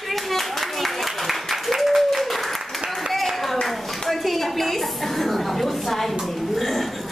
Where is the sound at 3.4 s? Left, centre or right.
Centre.